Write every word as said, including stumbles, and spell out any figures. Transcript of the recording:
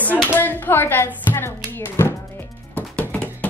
One part that's kind of weird about it.